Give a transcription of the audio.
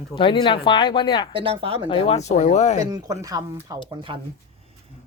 เฮ้ยนี่นางฟ้าอีกปะเนี่ย เป็นนางฟ้าเหมือนกัน เฮ้ยวาดสวยเว้ย เป็นคนทำเผ่าคนทัน